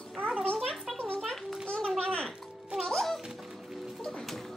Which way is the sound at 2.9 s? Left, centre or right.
Centre.